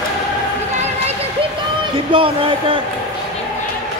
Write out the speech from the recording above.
You got it, Riker. Keep going. Keep going, Riker.